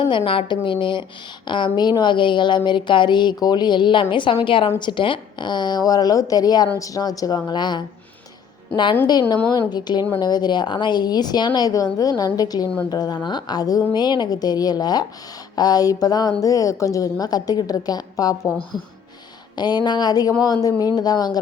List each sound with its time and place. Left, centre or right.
0.1 s a woman's voice: left
1.5 s a woman's voice: left
8.7 s a woman's voice: left
9.5 s a woman's voice: left
19.5 s a woman's voice: left